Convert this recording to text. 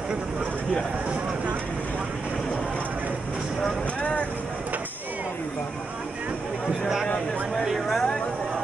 Yeah.